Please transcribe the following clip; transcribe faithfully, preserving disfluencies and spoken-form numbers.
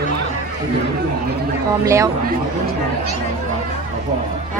พร้อมแล้ว